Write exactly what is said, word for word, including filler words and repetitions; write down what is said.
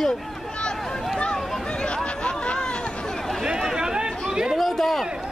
¡La pelota!